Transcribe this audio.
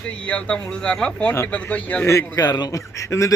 ഇയാൾ தான் മുഴു കാരണം, ഫോൺ കിട്ടதுக்கும் ഇയാൾ. കാരണം എന്നിട്ട്.